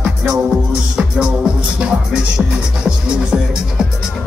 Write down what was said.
Knows my mission in this music.